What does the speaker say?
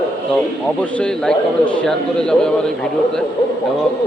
তো অবশ্যই like, comment, share করে যাবে আমার এই ভিডিওতে এবং।